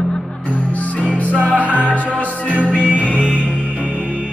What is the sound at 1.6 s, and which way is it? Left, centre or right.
Music, right.